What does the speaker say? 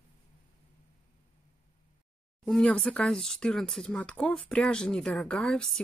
У меня в заказе 14 мотков, пряжа недорогая, всего.